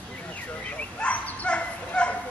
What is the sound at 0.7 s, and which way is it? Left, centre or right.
Bow-wow, centre.